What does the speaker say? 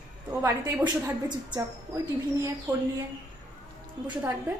তো বাড়িতেই বসে থাকবে চুপচাপ, ওই টিভি নিয়ে ফোন নিয়ে বসে থাকবে।